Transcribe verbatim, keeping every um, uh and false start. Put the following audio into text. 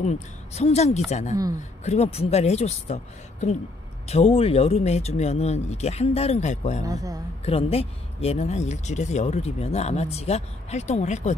성장기잖아. 음. 그러면 분갈이 해줬어. 그럼 겨울 여름에 해주면은 이게 한 달은 갈 거야. 맞아요. 그런데 얘는 한 일주일에서 열흘이면은 아마 음. 지가 활동을 할 거야.